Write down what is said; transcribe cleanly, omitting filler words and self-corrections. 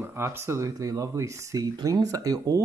Absolutely lovely seedlings. I